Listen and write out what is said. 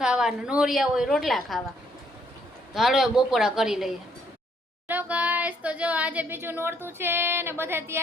ખાવા, નોરિયા હોય રોટલા ખાવા. તો હાલો, હવે બપોરા કરી લઈએ. હેલો ગાઈસ, તો જો આજે બીજું નોરતું છે ને બધા તૈયાર.